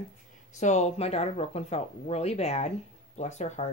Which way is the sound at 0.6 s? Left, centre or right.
Left.